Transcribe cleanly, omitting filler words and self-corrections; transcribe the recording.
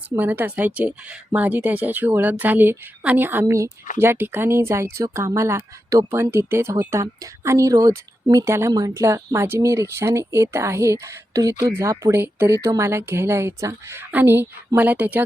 म्हणत असायचे. माझी त्याच्याशी ओळख झाली आणि आम्ही ज्या ठिकाणी जायचो कामाला तो पण तिथेच होता. आणि रोज मी त्याला म्हटलं, माझी मी रिक्षाने येत आहे, तुझी तू जा पुढे, तरी तो मला घ्यायला यायचा आणि मला त्याच्या.